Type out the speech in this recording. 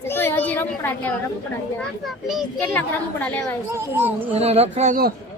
તો હજી રમકડા જ લેવા, રમકડા જ લેવા. કેટલાક રમકડા લેવાય છે? એના રખડા જો.